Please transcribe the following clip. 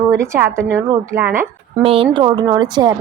Chathannoor റൂട്ടിലാണ്. Main റോഡിനോട് ചേർന്ന്.